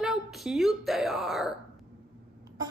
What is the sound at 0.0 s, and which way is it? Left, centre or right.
A woman's voice, centre.